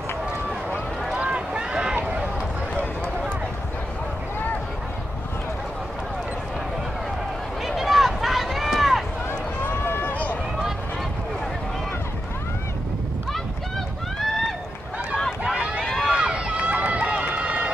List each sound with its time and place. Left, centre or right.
1.1 s boat: right
7.6 s a sound: centre
9.7 s run: left
15.4 s run: centre
15.8 s run: centre
16.2 s run: right